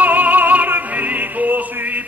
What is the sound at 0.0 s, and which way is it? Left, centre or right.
Opera, right.